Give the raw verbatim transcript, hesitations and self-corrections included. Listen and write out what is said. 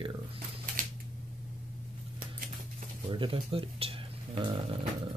Here. Where did I put it? Uh,